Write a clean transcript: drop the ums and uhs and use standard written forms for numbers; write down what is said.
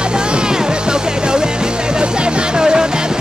It's okay to really say the same, I know you'll never.